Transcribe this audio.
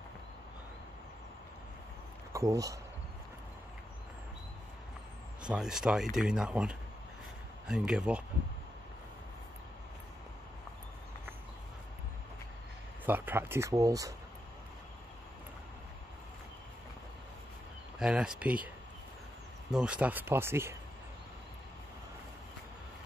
Cool. It's like they started doing that one and give up. It's like practice walls. NSP, No Staff's Posse.